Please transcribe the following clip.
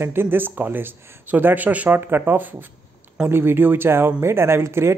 In this college. So that's a short cutoff only video which I have made, and I will create.